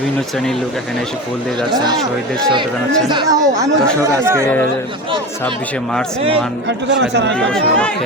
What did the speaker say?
বিভিন্ন শ্রেণীর লোক এখানে এসে ফুল দিয়ে যাচ্ছেন, শহীদদের শ্রদ্ধা জানাচ্ছেন। দর্শক, আজকে 26শে মার্চ মহান স্বাধীনতা দিবস উপলক্ষে।